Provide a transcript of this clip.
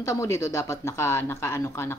Punta mo dito, dapat naka ano ka,